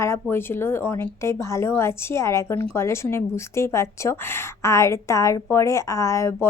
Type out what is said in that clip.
খারাপ হয়েছিল, অনেকটাই ভালো আছি। আর এখন গলা শুনে বুঝতেই পারছো। আর তারপরে আর।